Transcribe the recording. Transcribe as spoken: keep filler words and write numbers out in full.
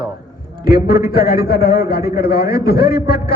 टेंभुर्णीच्या गाडीचा ड्रायव्हर गाडीकडे जावा आणि दुहेरी पटका.